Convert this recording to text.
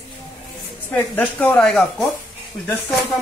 इसमें एक dust cover आएगा आपको, उस डस्ट कवर का।